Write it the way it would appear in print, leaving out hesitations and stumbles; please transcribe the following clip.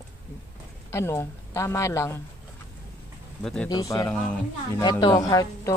Ano, tama lang. Ba't ito parang inano lang? Ito, Heart to.